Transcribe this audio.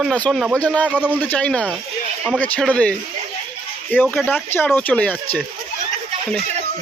না শোন না, বলছে না কথা বলতে চাই না, আমাকে ছেড়ে দে। এ ওকে ডাকছে আর ও চলে যাচ্ছে। মানে।